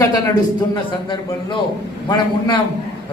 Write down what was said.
నడుస్తున్న సందర్భంలో మనం ఉన్నాం.